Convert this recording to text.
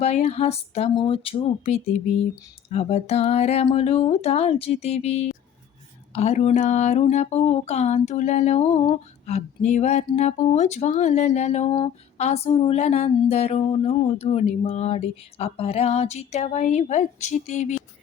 అభయహస్తము చూపితివి, అవతారములు దాల్చితివి. అరుణారుణపు కాంతులలో అగ్నివర్ణపు జ్వాలలలో అసురులనందరూ దునిమాడి అపరాజితవై వచ్చితివి.